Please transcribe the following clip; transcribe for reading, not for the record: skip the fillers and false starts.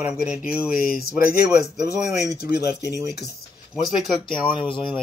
What I'm gonna do is, what I did was, there was only maybe 3 left anyway, because once they cooked down, it was only like